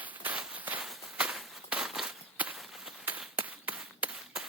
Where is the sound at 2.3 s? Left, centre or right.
Right.